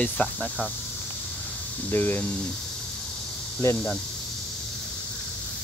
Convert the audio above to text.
สระนะครับ เดิน เล่นกัน